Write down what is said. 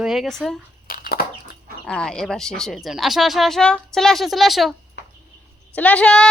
হয়ে গেছে। এবার শেষ হয়ে যাবে। আসো আসো আসো, চলে আসো চলে আসো চলে আসো।